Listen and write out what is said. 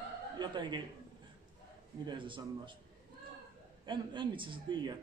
Jotenkin, miten se sanoisi? En itse asiassa tiedä.